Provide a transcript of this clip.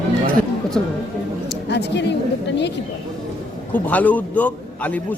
আজকের এই উদ্যোগটা নিয়ে কি বলবেন? খুব ভালো উদ্যোগ আলিপুর।